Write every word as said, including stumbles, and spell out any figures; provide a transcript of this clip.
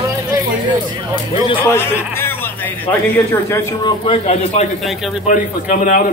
We just like to, if I can get your attention real quick, I'd just like to thank everybody for coming out.